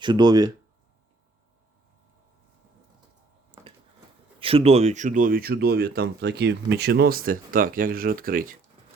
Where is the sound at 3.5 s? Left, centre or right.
Right.